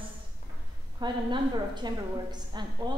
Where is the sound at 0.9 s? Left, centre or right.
Centre.